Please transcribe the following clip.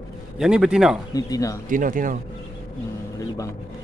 Yang ni betina. Ni betina. Tina, Tina. Ada lubang.